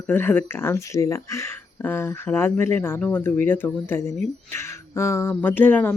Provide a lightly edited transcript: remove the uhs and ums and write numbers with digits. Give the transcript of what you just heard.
ಅದು ಕಾಣಿಸ್ಲಿಲ್ಲ. ಅದಾದಮೇಲೆ ನಾನು ಒಂದು ವೀಡಿಯೋ ತೊಗೊತಾ ಇದ್ದೀನಿ. ಮೊದಲೆಲ್ಲ ನಾನು.